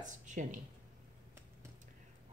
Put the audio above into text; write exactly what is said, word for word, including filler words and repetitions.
Ginny.